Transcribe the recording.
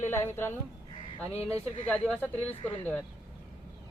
आहे मित्रांनो आणि नैसर्गिक अधिवासात रिलीज करून देऊयात.